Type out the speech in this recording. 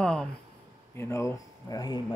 You know, well, he ain't.